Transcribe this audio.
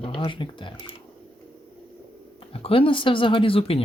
Багажник теж. А коли нас це взагалі зупиняє?